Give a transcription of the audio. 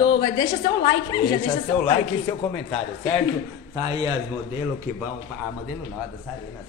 Vai, deixa seu like aí, já deixa seu like e seu comentário, certo? Tá aí as modelos que vão. A modelo não, a dançarina.